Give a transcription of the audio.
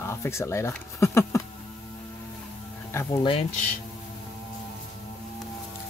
I'll fix it later. Avalanche.